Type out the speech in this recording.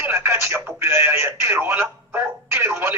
Na kati ya terre wana, mpo terre wana.